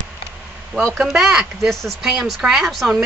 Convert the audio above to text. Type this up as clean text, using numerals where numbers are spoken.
Welcome back. This is Pam's Crafts on